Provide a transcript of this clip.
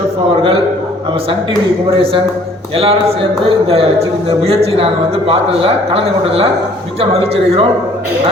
அவர்கள், நம்ம Sun TV Kumaresan எல்லாரும் சேர்ந்து இந்த முயற்சியை நாங்கள் வந்து பார்த்ததில் கலந்து கொண்டதில் மிக்க மகிழ்ச்சி அடைகிறோம்.